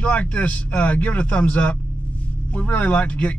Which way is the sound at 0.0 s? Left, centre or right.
Left.